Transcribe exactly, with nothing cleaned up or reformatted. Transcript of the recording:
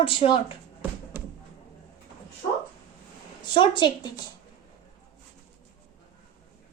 Short. Short? Short çektik.